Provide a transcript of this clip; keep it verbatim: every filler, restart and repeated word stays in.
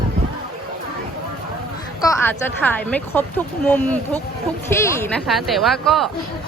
ก็อาจจะถ่ายไม่ครบทุกมุมทุกทุกที่นะคะ แต่ว่าก็